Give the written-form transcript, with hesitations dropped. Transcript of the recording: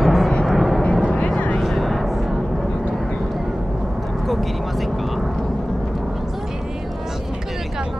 飛行機いりませんか？来るかな。